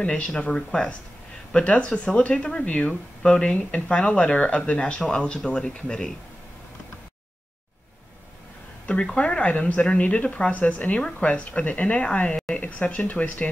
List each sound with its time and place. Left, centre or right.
0.0 s speech: left
9.1 s speech: left